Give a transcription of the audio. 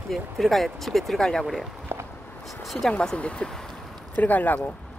이제 집에 들어가려고 그래요. 시장 봐서 이제 들어가려고.